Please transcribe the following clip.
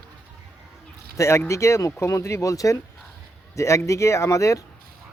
তো একদিকে মুখ্যমন্ত্রী বলছেন যে একদিকে আমাদের